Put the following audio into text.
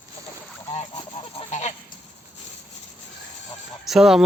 Selam.